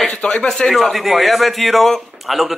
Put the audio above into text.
Weet je toch, ik ben zenuwachtig, man. Jij bent hier, hoor. Hij loopt.